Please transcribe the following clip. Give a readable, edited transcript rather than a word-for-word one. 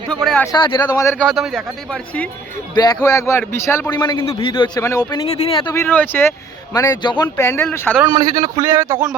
করে আসা, যেটা তোমাদেরকে হয়তো আমি দেখাতেই পারছি। দেখো একবার, বিশাল পরিমাণে কিন্তু ভিড় হচ্ছে, মানে ওপেনিংয়ের দিনে এত ভিড় রয়েছে, মানে যখন প্যান্ডেল সাধারণ মানুষের জন্য খুলে যাবে তখন।